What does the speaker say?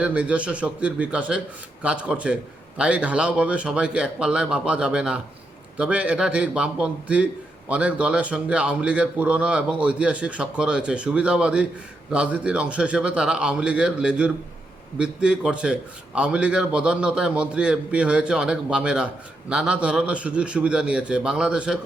নিজস্ব শক্তির বিকাশে কাজ করছে। তাই ঢালাওভাবে সবাইকে এক পাল্লায় মাপা যাবে না। তবে এটা ঠিক, বামপন্থী অনেক দলের সঙ্গে আওয়ামী লীগের পুরনো এবং ঐতিহাসিক সখ্য রয়েছে। সুবিধাবাদী রাজনীতির অংশ হিসেবে তারা আওয়ামী লীগের লেজুর বৃত্তি করছে। আওয়ামী লীগের বদান্যতায় মন্ত্রী, এমপি হয়েছে অনেক বামেরা, নানা ধরনের সুযোগ সুবিধা নিয়েছে। বাংলাদেশের।